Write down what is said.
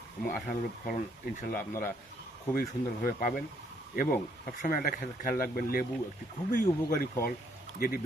এবং আশানুরূপ ফলন ইনশাল্লাহ আপনারা খুবই সুন্দরভাবে পাবেন। এবং সবসময় একটা খেয়াল রাখবেন, লেবু একটি খুবই উপকারী ফল, যেটি।